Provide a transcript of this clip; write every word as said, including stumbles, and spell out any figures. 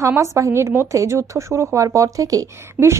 Hamas বাহিনীর মধ্যে যুদ্ধ শুরু হওয়ার পর থেকেই।